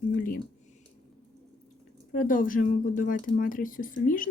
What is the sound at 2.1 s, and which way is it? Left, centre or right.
Speech, left.